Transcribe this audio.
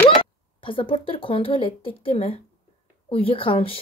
Pasaportları kontrol ettik değil mi? Uyuyakalmış.